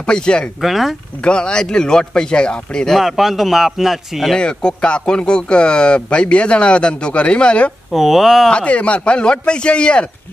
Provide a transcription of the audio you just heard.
પૈસા. ઘણા? ઘણા એટલે લોટ પૈસા આપણે. માર પાસે તો માપના જ છે. અને કોક કાકો ને કોક ભાઈ બે જણા હતા ને તો કરે માર્યો. ઓવા. હા, તે માર પાસે લોટ પૈસા યાર.